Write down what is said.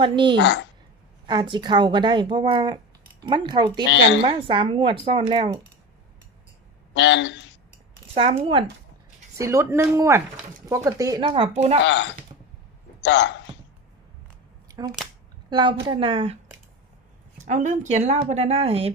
วดนี้อาจสิเข้าก็ได้ เพราะว่ามันเข้าติดกันมาสามงวดซ้อนแล้ว แม่น สามงวด สิหลุดหนึ่งงวด ปกติเนาะค่ะ ปู่เนาะ จ้า เอาลาวพัฒนา เอาลืมเขียนลาวพัฒนาให้